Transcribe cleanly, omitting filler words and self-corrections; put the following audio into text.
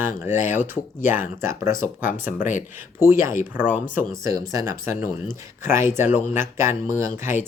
แล้วทุกอย่างจะประสบความสำเร็จ ผู้ใหญ่พร้อมส่งเสริมสนับสนุน ใครจะลงนักการเมืองใคร